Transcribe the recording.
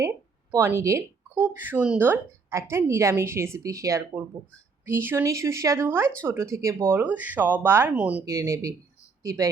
পনিরের খুব সুন্দর একটা নিরামিষ রেসিপি শেয়ার করব। ভীষণই সুস্বাদু হয়, ছোট থেকে বড় সবার মন কেড়ে নেবে।